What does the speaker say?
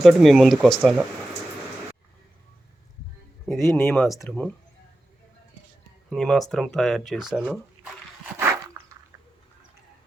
తోటి మీ ముందుకు వస్తాను. ఇది నీమాస్త్రము. నీమాస్త్రం తయారు చేశాను.